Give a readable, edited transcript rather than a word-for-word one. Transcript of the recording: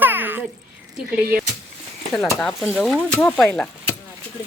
म्हणलं तिकडे ये. चला, आता आपण जाऊ झोपायला. तिकडे.